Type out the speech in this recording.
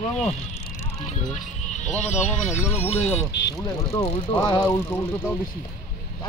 ওভাবে না, ওভাবে না, ভুল হয়ে গেল, ভুল হয়ে গেল। উল্টো উল্টো, হ্যাঁ হ্যাঁ, উল্টো উল্টো, তাও বেশি।